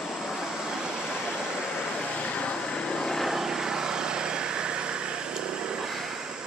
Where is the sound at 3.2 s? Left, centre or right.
Centre.